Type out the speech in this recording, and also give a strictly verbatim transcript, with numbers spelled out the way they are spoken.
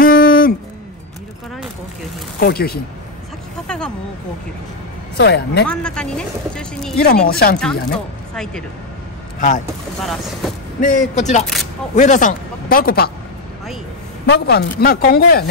うん。見るからに高級品。高級品。咲き方がもう高級品。そうやんね。真ん中にね、中心に色もシャンティーやね。咲いてる。はい。素晴らしい。で、こちら上田さん、バコパ。はい。バコパ、まあ今後やね。